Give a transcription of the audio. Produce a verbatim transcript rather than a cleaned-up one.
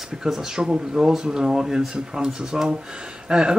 because I struggled with those with an audience in France as well. Uh, I